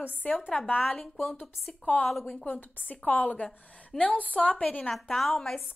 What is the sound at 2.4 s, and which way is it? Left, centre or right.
A woman's voice, left.